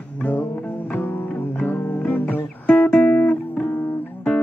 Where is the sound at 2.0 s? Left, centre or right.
Left.